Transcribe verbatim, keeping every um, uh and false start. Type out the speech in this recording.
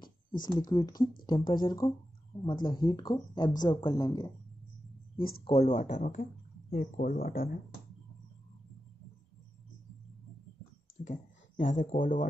इस लिक्विड की टेम्परेचर को मतलब हीट को एब्जॉर्ब कर लेंगे इस cold water. Okay, ये कोल्ड वाटर है, ठीक है, यहाँ से कोल्ड वाटर।